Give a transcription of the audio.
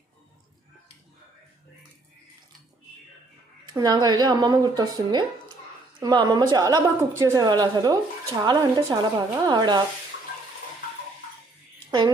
నాకైతే అమ్మమ్మ గుర్తొస్తుంది. మా అమ్మమ్మ చాలా బాగా కుక్ చేసేవాళ్ళు అసలు, చాలా అంటే చాలా బాగా ఆవిడ.